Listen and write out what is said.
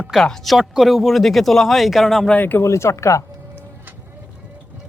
চটকা চট করে উপরের দিকে তোলা হয়, এই কারণে আমরা একে বলি চটকা।